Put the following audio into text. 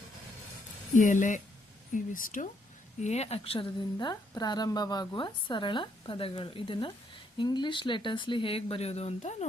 ಎಲೆ. ಇವಿಷ್ಟು ಎ ಅಕ್ಷರದಿಂದ ಪ್ರಾರಂಭವಾಗುವ ಸರಳ ಪದಗಳು. ಇದನ್ನು ಇಂಗ್ಲಿಷ್ ಲೆಟರ್ಸ್ಲಿ ಹೇಗೆ ಬರೆಯೋದು ಅಂತ.